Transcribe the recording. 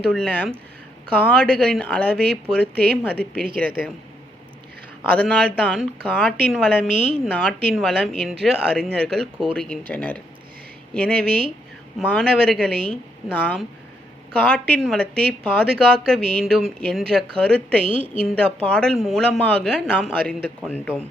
அமைந்துள்ள காடுகளின் அளவை பொறுத்தே மதிப்பிடுகிறது. அதனால்தான் காட்டின் வளமே நாட்டின் வளம் என்று அறிஞர்கள் கூறுகின்றனர். எனவே மாணவர்களை, நாம் காட்டின் வளத்தை பாதுகாக்க வேண்டும் என்ற கருத்தை இந்த பாடல் மூலமாக நாம் அறிந்து கொண்டோம்.